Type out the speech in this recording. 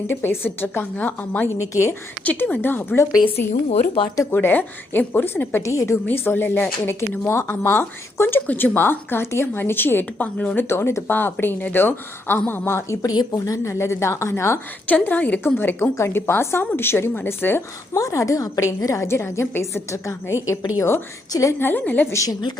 பேசிட்டு இருக்காங்க. அம்மா இன்னைக்கு சித்தி வந்து அவ்வளோ பேசியும் ஒரு வார்த்தை கூட என் புருஷனை பற்றி எதுவுமே சொல்லலை. எனக்கு என்னமோ அம்மா கொஞ்சம் கொஞ்சமாக கார்த்தியை மன்னிச்சு ஏற்றுப்பாங்களோன்னு தோணுதுப்பா அப்படின்னதும், ஆமா ஆமா இப்படியே போனால் நல்லதுதான். ஆனால் சந்திரா இருக்கும் வரைக்கும் கண்டிப்பாக சாமுண்டீஸ்வரி மனசு மாறாது அப்படின்னு ராஜராஜன் பேசிட்டு இருக்காங்க. எப்படியோ சில நல்ல நல்ல விஷயங்கள்.